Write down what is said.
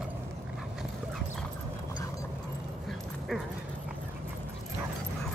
(no speech)